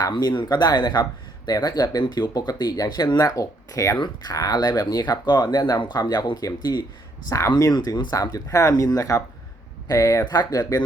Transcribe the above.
3 มิลก็ได้นะครับ แต่ถ้าเกิดเป็นผิวปกติอย่างเช่นหน้าอกแขนขาอะไรแบบนี้ครับก็แนะนำความยาวของเข็มที่ 3 มิลถึง 3.5 มิลนะครับ แต่ถ้าเกิดเป็น